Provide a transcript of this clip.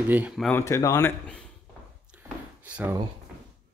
Mounted on it. So.